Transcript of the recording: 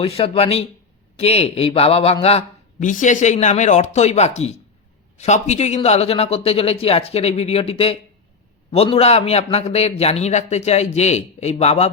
ভবিষ্যৎবাণী, কে এই বাবা ভাঙ্গা, বিশেষ এই নামের অর্থই বা কী, সব কিছুই কিন্তু আলোচনা করতে চলেছি আজকের এই ভিডিওটিতে। বন্ধুরা, আমি আপনাদের জানিয়ে রাখতে চাই যে এই বাবা